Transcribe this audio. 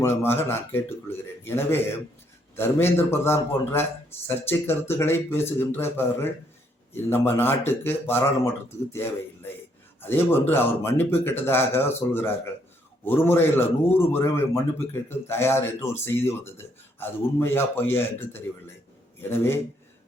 மூலமாக நான் கேட்டுக்கொள்கிறேன். எனவே தர்மேந்திர பிரதான் போன்ற சர்ச்சை கருத்துக்களை பேசுகின்றவர்கள் நம்ம நாட்டுக்கு பாராளுமன்றத்துக்கு தேவையில்லை. அதே போன்று அவர் மன்னிப்பு கேட்டதாக சொல்கிறார்கள். ஒரு முறை இல்லை, 100 முறை மன்னிப்பு கேட்க தயார் என்று ஒரு செய்தி வந்தது. அது உண்மையா பொய்யா என்று தெரியவில்லை. எனவே